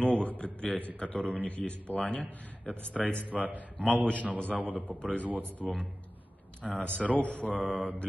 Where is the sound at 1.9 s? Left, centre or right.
Left.